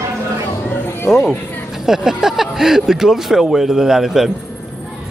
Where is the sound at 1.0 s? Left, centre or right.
Left.